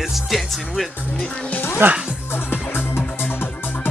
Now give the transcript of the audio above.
Is dancing with me.